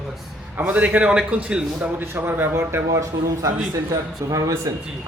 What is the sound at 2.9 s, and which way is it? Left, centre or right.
A man's voice, right.